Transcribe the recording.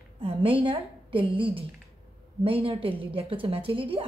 মেইনারটেল্লিডি, মেইনারটেল্লিডি, একটা হচ্ছে ম্যাচেলিডি।